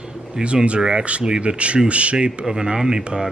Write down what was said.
These ones are actually the true shape of an Omnipod.